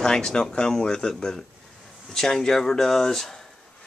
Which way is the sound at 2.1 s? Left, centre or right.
Centre.